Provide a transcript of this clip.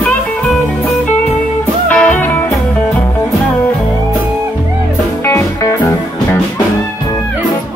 (no speech)